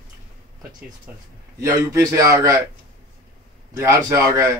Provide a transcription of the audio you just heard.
25%। या यूपी से आ गए, बिहार से आ गए।